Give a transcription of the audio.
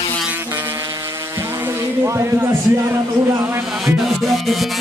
Kali ini tentunya siaran ulang yang sudah.